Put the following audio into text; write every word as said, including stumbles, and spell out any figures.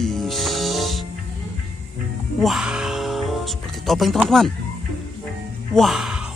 Wow, seperti topeng teman-teman. Wow.